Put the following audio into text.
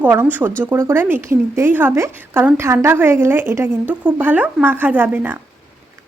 গরম সহ্য করে করে মেখে নিতেই হবে, কারণ ঠান্ডা হয়ে গেলে এটা কিন্তু খুব ভালো মাখা যাবে না।